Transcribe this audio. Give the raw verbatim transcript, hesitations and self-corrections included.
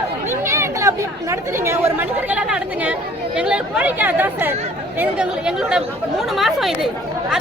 நீங்க ஏன் எங்களை அப்படி நடத்துறீங்க? ஒரு மனிதர்களா நடத்துங்க. எங்களோட கோரிக்கை அதான் சார். எங்க எங்களோட மூணு மாசம் இது.